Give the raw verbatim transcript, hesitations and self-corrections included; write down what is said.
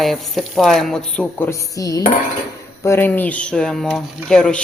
Всипаємо цукор, сіль, перемішуємо для.